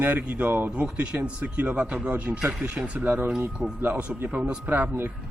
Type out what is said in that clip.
Energii do 2000 kWh, 3000 dla rolników, dla osób niepełnosprawnych.